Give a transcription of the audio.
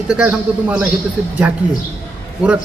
इथं काय सांगतो तुम्हाला, हे तर सिर्फ झाकी आहे पूरा.